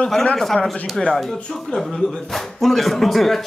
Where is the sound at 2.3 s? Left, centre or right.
Centre.